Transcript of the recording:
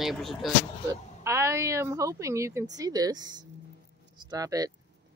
Neighbors are doing, but I am hoping you can see this. Stop it.